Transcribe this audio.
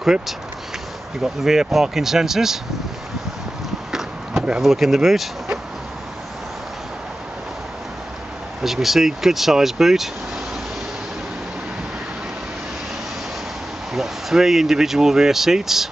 Equipped. You've got the rear parking sensors. We have a look in the boot. As you can see, good size boot. You've got three individual rear seats.